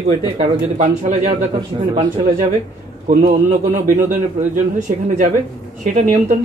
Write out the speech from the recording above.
ওয়েতে কারো যদি পানশালায় যাওয়ার দরকার সেখানে পানশালায় যাবে, অন্য কোনো বিনোদনের প্রয়োজন হলে সেখানে যাবে, সেটা নিয়ন্ত্রণ।